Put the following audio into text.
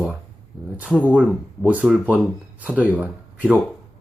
천국을 모습을 본 사도 요한, 비록